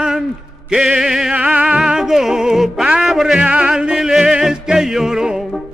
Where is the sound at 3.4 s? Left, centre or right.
Centre.